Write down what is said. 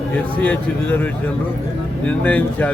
SC ST రిజర్వేషన్లు నిర్ణయించాలి.